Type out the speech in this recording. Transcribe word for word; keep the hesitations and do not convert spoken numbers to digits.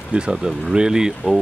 These are the really old.